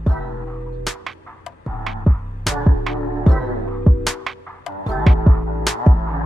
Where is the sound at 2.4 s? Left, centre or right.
Centre.